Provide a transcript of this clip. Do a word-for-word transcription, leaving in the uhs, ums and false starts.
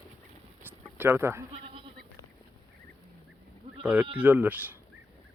Kerata. Gayet güzeller.